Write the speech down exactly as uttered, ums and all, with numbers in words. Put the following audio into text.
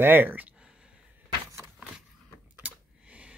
Bears.